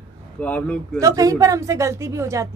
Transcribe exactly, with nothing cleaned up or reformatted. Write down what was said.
तो आप लोग तो कहीं पर हमसे गलती भी हो जाती।